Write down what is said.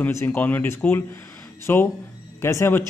Singh convent school. So कैसे हैं बच्चों?